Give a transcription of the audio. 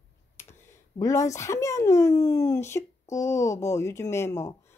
물론 사면은 쉽고 뭐 요즘에 뭐.